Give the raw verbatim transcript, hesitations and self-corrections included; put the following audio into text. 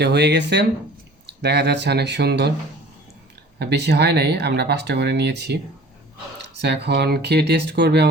হয়ে গেছে, দেখা যাচ্ছে অনেক সুন্দর। বেশি হয় নাই, আমরা পাঁচটা করে নিয়েছি। সো এখন খেয়ে টেস্ট করবে।